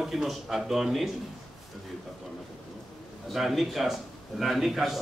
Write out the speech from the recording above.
Κόκκινος Αντώνης, Δανίκας.